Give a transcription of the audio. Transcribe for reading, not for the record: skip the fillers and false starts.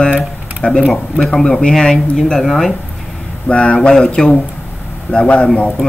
là B1, B0, B1, B2 như chúng ta nói, và while true là while 1.